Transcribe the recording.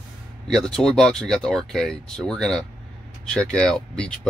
We got the toy box and we got the arcade. So we're gonna check out Beach.